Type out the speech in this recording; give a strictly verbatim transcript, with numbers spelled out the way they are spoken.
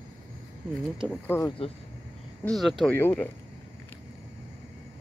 Hmm, what type of car is this? This is a Toyota.